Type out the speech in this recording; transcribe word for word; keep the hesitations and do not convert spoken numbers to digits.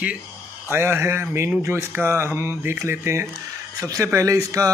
ये आया है मेनू जो इसका हम देख लेते हैं। सबसे पहले इसका।